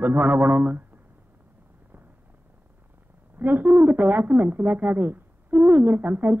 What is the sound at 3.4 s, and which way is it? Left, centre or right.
Speech, right.